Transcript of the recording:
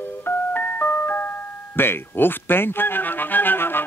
Bij hoofdpijn.